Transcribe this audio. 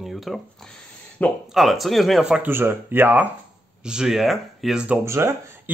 Nie jutro? No, ale co nie zmienia faktu, że ja żyję, jest dobrze.